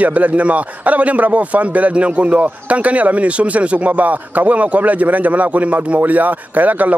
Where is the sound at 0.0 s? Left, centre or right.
Right.